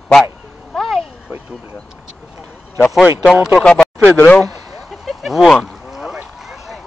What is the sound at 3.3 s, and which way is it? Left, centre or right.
Speech, centre.